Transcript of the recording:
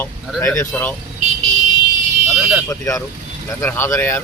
సైదేశ్వరరావు, లక్ష్మీపతి గారు వీళ్ళందరూ హాజరయ్యారు.